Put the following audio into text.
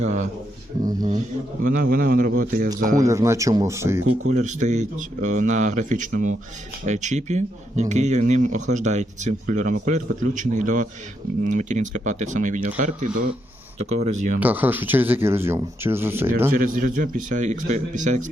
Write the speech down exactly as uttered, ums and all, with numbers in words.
Угу. Вона, вона, вона працює за Кулер на чому стоїть? Ку- Кулер стоїть е, на графічному е, чіпі, який ним охлаждається, цим кулером. А кулер підключений до м, материнської плати самої відеокарти, до такого роз'єму. Так, хорошо, через який роз'єм? Через оцей, да? Через роз'єм P C I Express. P C I.